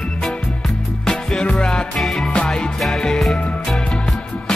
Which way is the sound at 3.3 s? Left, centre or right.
Left.